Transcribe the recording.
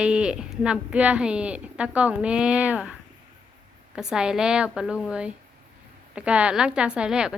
น้ำเกลือให้ตากล้องแน่ว่ะ ก็ใส่แล้วปะลุงเอ้ย แล้วก็หลังจากใส่แล้วก็